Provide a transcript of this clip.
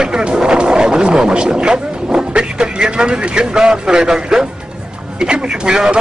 Aldınız mı o maçta? Tabii Beşiktaş'ı yenmemiz için Galatasaray'dan bize 2,5 milyon adam.